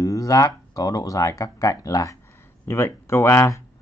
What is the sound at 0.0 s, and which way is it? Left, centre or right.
Speech, left.